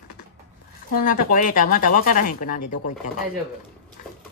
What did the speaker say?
こんなとこ入れたらまた分からへんくなんでどこ行ったか。大丈夫。